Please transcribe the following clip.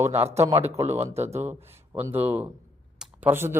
ಅವ್ರನ್ನ ಅರ್ಥ ಮಾಡಿಕೊಳ್ಳುವಂಥದ್ದು ಒಂದು ಪರಿಶುದ್ಧ.